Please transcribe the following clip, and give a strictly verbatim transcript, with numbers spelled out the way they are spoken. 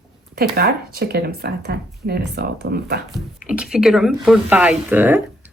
Tekrar çekerim zaten neresi olduğunu da. İki figürüm buradaydı.